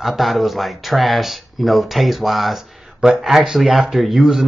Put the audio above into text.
I thought it was like trash, you know, taste wise. But actually after using